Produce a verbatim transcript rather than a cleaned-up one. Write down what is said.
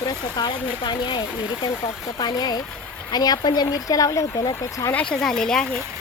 असं काळं भर पाणी आहे, रिटर्न कॉकचं पाणी आहे. आणि आपण ज्या मिरच्या लावल्या होत्या ना, त्या छान अशा झालेल्या आहे.